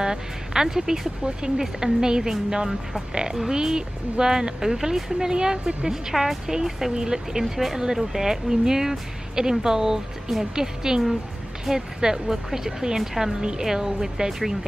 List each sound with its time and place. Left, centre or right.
0.0 s speech: right
5.9 s speech: centre
6.5 s speech: right